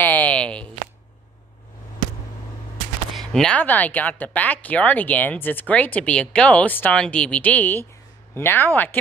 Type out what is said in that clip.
Now that I got the Backyardigans, it's great to be a ghost on DVD. Now I can